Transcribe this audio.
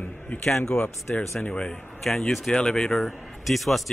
You can't go upstairs anyway. Can't use the elevator. This was the